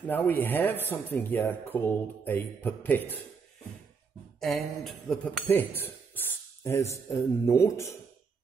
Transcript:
Now we have something here called a pipette, and the pipette has a naught.